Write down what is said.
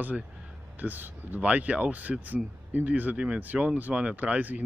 Das weiche Aufsitzen in dieser Dimension, es waren ja 30